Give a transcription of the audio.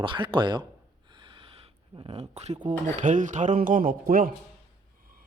할 거예요. 그리고 뭐 별 다른 건 없고요.